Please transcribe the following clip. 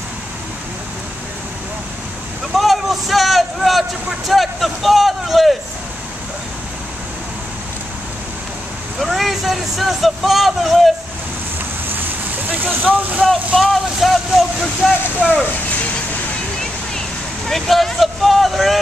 The Bible says we are to protect the fatherless. The reason it says the fatherless is because those without fathers have no protector. Because the Father